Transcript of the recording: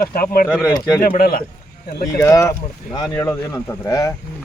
Stop ಮಾಡ್ತೀವಿ, ಸಾಹೇಬ್ರೆ, ಕೇಳಿ. ಸುಮ್ನೆ ಬಿಡಲ್ಲ ಎಲ್ಲ. ಈಗ ನಾನು ಹೇಳೋದು ಏನಂತಂದ್ರೆ.